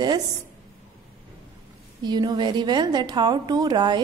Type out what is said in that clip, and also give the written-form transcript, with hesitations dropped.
This you know very well that how to write.